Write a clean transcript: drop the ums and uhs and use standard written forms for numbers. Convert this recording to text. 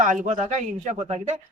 ಅಲ್ಲಿಗೆ ಹೋದಾಗ ಈ ವಿಷಯ ಗೊತ್ತಾಗಿದೆ.